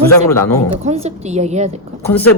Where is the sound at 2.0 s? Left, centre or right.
Centre.